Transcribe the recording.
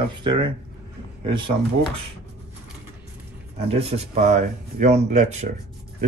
Upstairs. Here's some books, and this is by John Letcher.